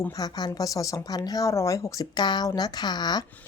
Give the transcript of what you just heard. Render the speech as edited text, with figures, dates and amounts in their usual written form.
กุมภาพันธ์ พศ 2569 นะคะ